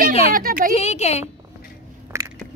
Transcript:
ठीक है, ठीक है।